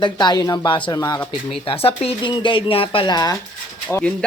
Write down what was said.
Dag tayo ng buzzer, mga kapigmate, ha. Sa feeding guide nga pala, yung